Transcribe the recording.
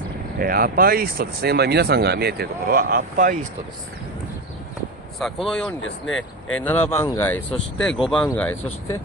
アッパーイーストですね。まあ、皆さんが見えているところはアッパーイーストです。さあ、このようにですね、7番街、そして5番街、そして